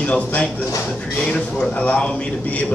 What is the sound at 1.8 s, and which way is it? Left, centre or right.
Speech, left.